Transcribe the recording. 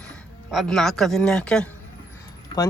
ಅದು ನಾಲ್ಕು ಅದನ್ನ ಯಾಕೆ?